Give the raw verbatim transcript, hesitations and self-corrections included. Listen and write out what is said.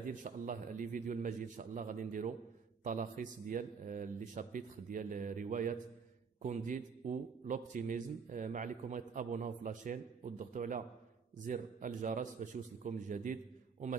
ان شاء الله les vidéos الماجي ان شاء الله غادي نديرو تلاخيص ديال les chapitres ديال رواية Candide ou l'optimisme. ما عليكم تابوناو في la chaîne وتضغطوا على زر الجرس باش يوصلكم الجديد. وما.